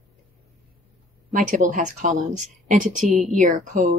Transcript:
My tibble has columns, entity, year, code,